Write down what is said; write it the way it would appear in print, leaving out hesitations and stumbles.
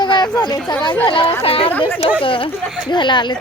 गायब झाले, सगळा घ्यायला काय अर्धेच लोक घ्यायला आले.